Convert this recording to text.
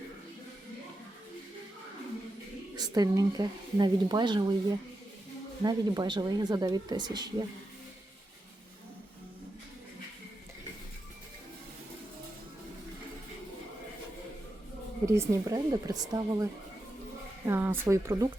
Стильненьке, навіть бежевий є. Навіть бежевий за 9 тисяч є. Різні бренди представили свою продукцію.